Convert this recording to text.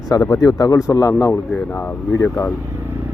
So அதை பற்றி ஒரு தகவல் சொல்லலாம்னு தான் உங்களுக்கு நான் வீடியோ கால்.